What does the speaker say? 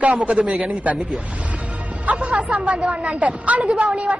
මොකද මේ ගැන හිතන්නේ කියලා. අප හා සම්බන්ධ වන්නන්ට අනගි භවනයේ.